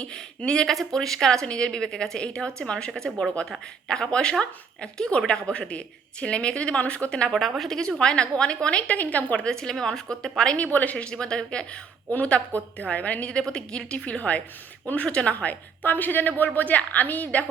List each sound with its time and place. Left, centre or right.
0.0 s a woman's voice: left
7.3 s speech: centre
7.8 s speech: centre
9.5 s a woman's voice: centre
10.6 s a woman's voice: left
11.0 s a woman's voice: centre
12.1 s speech: left
13.3 s speech: centre
15.8 s a woman's voice: left